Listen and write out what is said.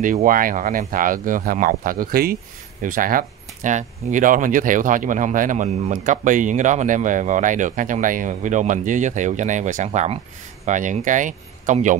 DIY hoặc anh em thợ mộc, thợ cơ khí đều xài hết nha. Video mình giới thiệu thôi chứ mình không thể là mình copy những cái đó mình đem về vào đây được ha. Trong đây video mình chỉ giới thiệu cho anh em về sản phẩm và những cái công dụng.